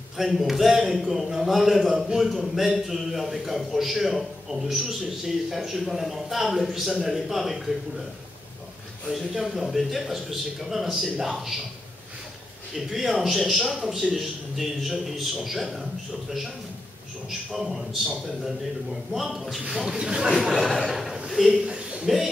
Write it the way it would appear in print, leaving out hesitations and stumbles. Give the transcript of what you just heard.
Prenne mon verre et qu'on en enlève un bout et qu'on le mette avec un crochet en dessous, c'est absolument lamentable, et puis ça n'allait pas avec les couleurs. Bon. Alors, ils étaient un peu embêtés parce que c'est quand même assez large. Et puis en cherchant, comme c'est des jeunes, ils sont jeunes, hein, ils sont très jeunes, ils ont, je sais pas moi, une centaine d'années de moins que moi, pratiquement. Mais